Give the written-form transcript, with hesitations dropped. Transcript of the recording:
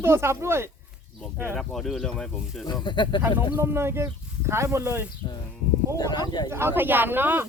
โทรศัพท์ด้วย บอกแกรับออเดอร์แล้วไหมผมเสื้อส้ม ขนมนมเนยแกขายหมดเลย โอ้ แต่ร้านใหญ่ เอาขยันเนาะ